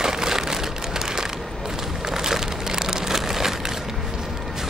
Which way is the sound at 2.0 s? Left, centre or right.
Centre.